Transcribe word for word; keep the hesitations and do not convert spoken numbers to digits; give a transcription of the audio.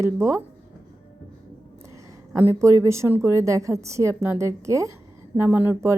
ফেলবো। আমি পরিবেশন করে দেখাচ্ছি আপনাদেরকে নামানোর পরে।